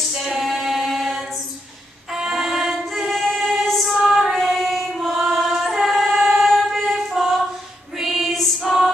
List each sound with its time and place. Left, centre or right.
0.1 s female singing: centre
2.1 s music: centre
5.3 s singing: centre
8.0 s music: centre